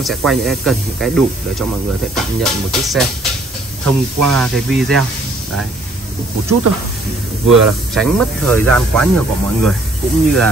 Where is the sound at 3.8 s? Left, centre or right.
Right.